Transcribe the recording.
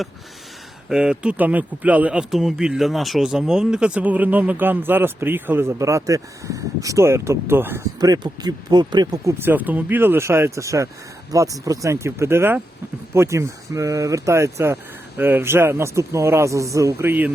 Тут ми купляли автомобіль для нашого замовника, це був Renault Megane. Зараз приїхали забирати Steuer. Тобто при покупці автомобіля лишається ще 20% ПДВ. Потім вертається вже наступного разу з України.